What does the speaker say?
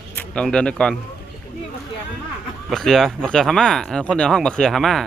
ลองเดินดูก่อน บะเขือฮาม่าคนเหนือห้องบะเขือฮาม่า